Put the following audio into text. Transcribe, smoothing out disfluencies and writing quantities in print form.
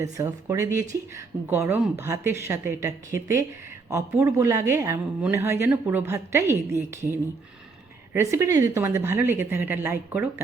Serve করে দিয়েছি। গরম ভাতের সাথে এটা খেতে অপূর্ব লাগে, আর মনে হয় যেন পুরো ভাতটাই এই দিয়ে খেয়ে নিই। রেসিপিটা যদি তোমাদের ভালো লেগে থাকে এটা লাইক করো।